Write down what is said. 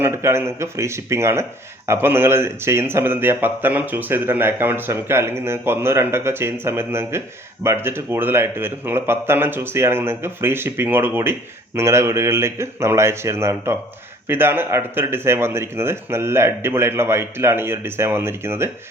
എടുക്കുകയാണെങ്കിൽ നിങ്ങൾക്ക് free shipping ആണ്. അപ്പോൾ നിങ്ങൾ ചെയ്യുന്ന സമയത്ത് എന്ത് ചെയ്യുക, 10 എണ്ണം ചൂസ് ചെയ്തിട്ട് തന്നെ അയക്കാൻ വേണ്ടി ശ്രമിക്കുക. അല്ലെങ്കിൽ നിങ്ങൾക്ക് ഒന്നോ രണ്ടൊക്കെ ചെയ്യുന്ന സമയത്ത് നിങ്ങൾക്ക് ബഡ്ജറ്റ് കൂടുതലായിട്ട് വരും. നിങ്ങൾ 10 എണ്ണം ചൂസ് ചെയ്യുകയാണെങ്കിൽ നിങ്ങൾക്ക് ഫ്രീ ഷിപ്പിങ്ങോട് കൂടി നിങ്ങളുടെ വീടുകളിലേക്ക് നമ്മൾ അയച്ചു തരുന്നതാണ് കേട്ടോ. അപ്പോൾ ഇതാണ് അടുത്തൊരു ഡിസൈൻ വന്നിരിക്കുന്നത്. നല്ല അടിപൊളിയായിട്ടുള്ള വൈറ്റിലാണ് ഈ ഒരു ഡിസൈൻ വന്നിരിക്കുന്നത്.